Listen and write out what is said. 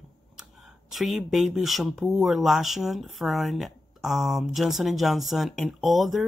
Three baby shampoo or lotion from Johnson & Johnson and other.